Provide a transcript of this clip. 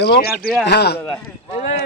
হ্যাঁ।